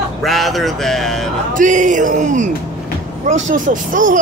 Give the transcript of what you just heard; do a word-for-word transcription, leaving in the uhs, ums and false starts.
Rather than Damn! Bro, so so so.